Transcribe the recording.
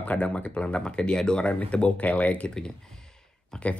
Kadang make pelendap, make deodoran itu bau kelek gitu nya. Make.